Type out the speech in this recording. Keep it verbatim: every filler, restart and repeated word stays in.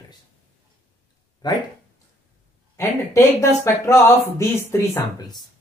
Right? And take the spectra of these three samples.